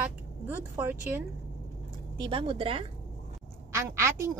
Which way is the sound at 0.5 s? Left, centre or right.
Centre.